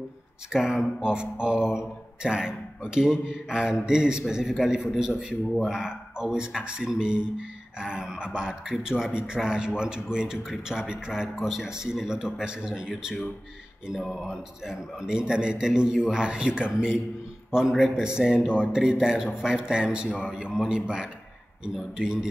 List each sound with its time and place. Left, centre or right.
0.5 s a man's voice: centre